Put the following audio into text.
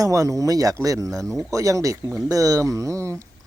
ว่าหนูไม่อยากเล่นนะหนูก็ยังเด็กเหมือนเดิม